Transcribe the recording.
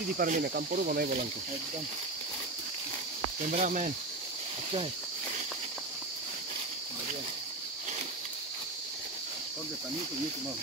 Department kamporu bonai bolangku. Ekdom. Cameraman. Acha hai. Badhiya.